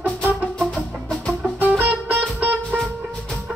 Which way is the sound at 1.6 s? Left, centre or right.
Right.